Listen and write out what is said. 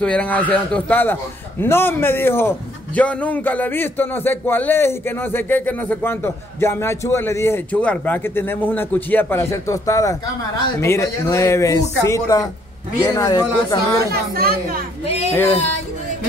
Estuvieran haciendo tostada. No, me dijo, yo nunca la he visto, no sé cuál es y que no sé qué, que no sé cuánto. Llamé a Chugar, le dije, Chugar, ¿verdad que tenemos una cuchilla para hacer tostadas? Camarada, mire, nuevecita, llena de cucas, mire. Mire.